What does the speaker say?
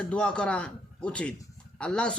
দোয়া করা উচিত। আল্লাহ।